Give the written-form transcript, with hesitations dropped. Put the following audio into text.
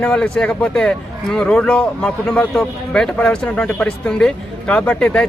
వాళ్ళకి చేయకపోతే మేము రోడ్లో మా కుటుంబాలతో బయటపడవలసినటువంటి పరిస్థితి ఉంది. కాబట్టి.